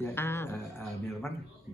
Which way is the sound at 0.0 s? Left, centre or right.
Centre.